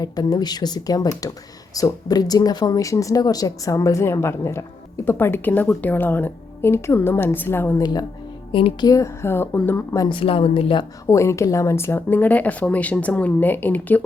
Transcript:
പെട്ടെന്ന് വിശ്വസിക്കാൻ പറ്റും. സോ ബ്രിഡ്ജിങ് അഫർമേഷൻസിന്റെ കുറച്ച് എക്സാമ്പിൾസ് ഞാൻ പറഞ്ഞുതരാം. ഇപ്പോൾ പഠിക്കുന്ന കുട്ടികളാണ്, എനിക്കൊന്നും മനസ്സിലാവുന്നില്ല, എനിക്ക് ഒന്നും മനസ്സിലാവുന്നില്ല, ഓ എനിക്കെല്ലാം മനസ്സിലാവും. നിങ്ങളുടെ അഫർമേഷൻസ് മുന്നേ എനിക്ക്